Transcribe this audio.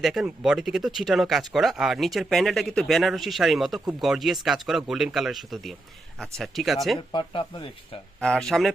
দেখেন বডিতে কিন্তু ছিটানো কাজ করা, আর নিচের প্যানেলটা কিন্তু বেনারসি শাড়ির মতো খুব গর্জিয়াস কাজ করা গোল্ডেন কালারের সুতো দিয়ে। আচ্ছা ঠিক আছে। সামনের পার্টটা আপনার এক্সট্রা। আর সামনে।